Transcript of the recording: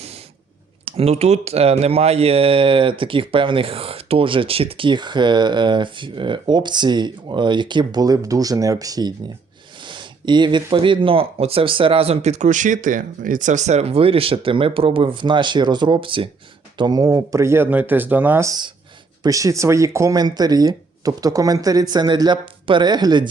Ну, тут немає таких певних теж чітких опцій, які б були б дуже необхідні. І відповідно, оце все разом підключити і це все вирішити ми пробуємо в нашій розробці. Тому приєднуйтесь до нас, пишіть свої коментарі. Тобто коментарі — це не для переглядів.